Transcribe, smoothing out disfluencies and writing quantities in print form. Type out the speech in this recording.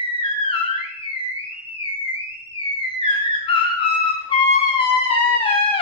(no speech)